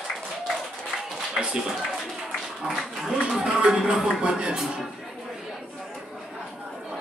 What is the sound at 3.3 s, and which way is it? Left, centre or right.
Music, centre.